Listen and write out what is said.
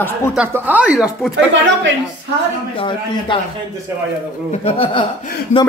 Las putas. ¡Ay, las putas! ¡Ay, para no pensar! No me extraña que la gente se vaya del grupo. No.